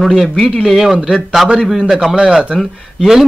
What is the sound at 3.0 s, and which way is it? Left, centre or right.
Speech, centre.